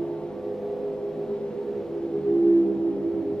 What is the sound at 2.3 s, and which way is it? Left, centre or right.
Music, left.